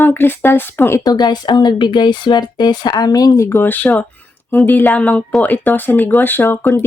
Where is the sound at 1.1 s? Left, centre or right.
Left.